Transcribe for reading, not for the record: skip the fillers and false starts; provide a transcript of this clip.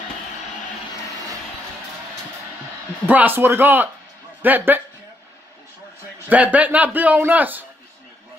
Bro, I swear to God, that bet not be on us.